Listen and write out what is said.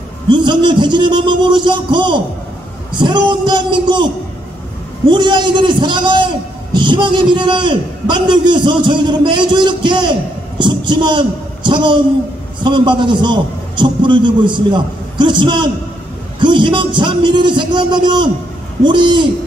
윤석열 퇴진에만 머무르지 않고 새로운 대한민국, 우리 아이들이 살아갈 희망의 미래를 만들기 위해서 저희들은 매주 이렇게 춥지만 차가운 서면 바닥에서 촛불을 들고 있습니다. 그렇지만 그 희망찬 미래를 생각한다면 우리